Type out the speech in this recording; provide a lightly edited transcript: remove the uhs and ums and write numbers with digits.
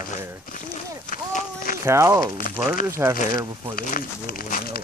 Hair. We can only Cow burgers have hair before they when they're.